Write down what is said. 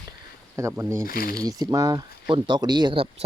นะครับวันนี้ที่20มาฝนตกดีครับ